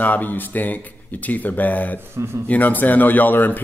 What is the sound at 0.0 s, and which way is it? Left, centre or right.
A man's voice, left.